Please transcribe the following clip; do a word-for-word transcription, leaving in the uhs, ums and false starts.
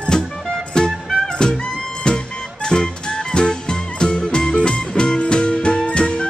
(no speech)